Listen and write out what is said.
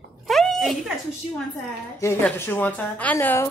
Hey. And you got your shoe untied. Yeah, you got your shoe untied. I know.